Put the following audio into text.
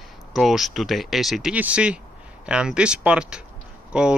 goes to the AC-DC, and this part goes